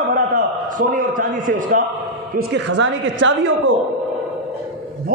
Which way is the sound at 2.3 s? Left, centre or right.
Right.